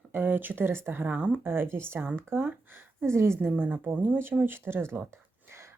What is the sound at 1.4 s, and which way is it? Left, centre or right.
Speech, right.